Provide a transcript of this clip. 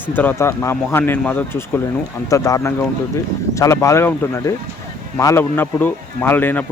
తర్వాత నా మొహాన్ని నేను మాత్రం చూసుకోలేను, అంత దారుణంగా ఉంటుంది, చాలా బాధగా ఉంటుందండి. మాల ఉన్నప్పుడు మాల లేనప్పుడు.